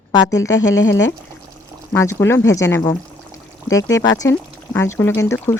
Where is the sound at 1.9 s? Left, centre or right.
Centre.